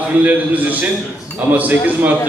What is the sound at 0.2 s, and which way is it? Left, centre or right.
A man's voice, right.